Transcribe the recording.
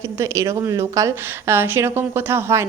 কিন্তু এরকম লোকাল সেরকম কোথাও হয়।